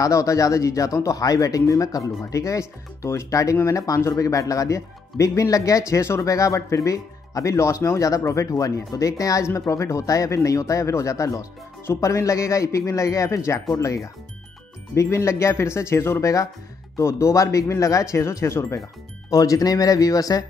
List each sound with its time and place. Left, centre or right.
0.0 s speech: left
19.3 s speech: left